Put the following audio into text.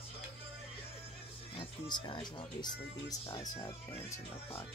Not these guys, obviously these guys have hands in their pockets.